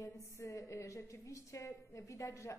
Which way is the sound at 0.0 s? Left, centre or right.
Left.